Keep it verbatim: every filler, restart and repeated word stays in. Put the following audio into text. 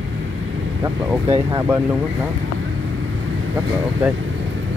Rất là ok hai bên luôn đó, đó. Rất là ok.